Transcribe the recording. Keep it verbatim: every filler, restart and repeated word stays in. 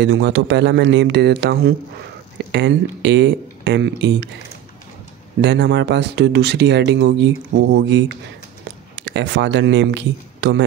दूंगा। तो पहला मैं नेम दे देता हूँ N A M E. Then हमारे पास जो दूसरी हेडिंग होगी वो होगी फादर नेम की, तो मैं।